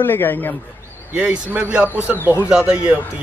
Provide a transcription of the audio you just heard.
लेके आएंगे हम। ये इसमें भी आपको सर बहुत ज़्यादा ये होती है।